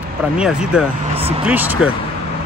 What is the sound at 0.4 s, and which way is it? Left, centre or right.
Speech, centre.